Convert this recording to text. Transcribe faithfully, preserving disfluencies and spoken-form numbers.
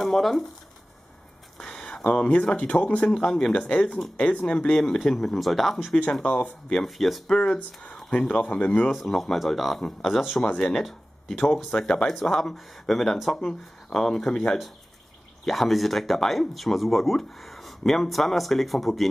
Modern. Ähm, hier sind noch die Tokens hinten dran. Wir haben das Elsen-Emblem mit hinten mit einem Soldatenspielchen drauf. Wir haben vier Spirits und hinten drauf haben wir Myrs und nochmal Soldaten. Also das ist schon mal sehr nett, die Tokens direkt dabei zu haben. Wenn wir dann zocken, ähm, können wir die halt, ja, haben wir sie direkt dabei. Das ist schon mal super gut. Wir haben zweimal das Relikt von Progenius.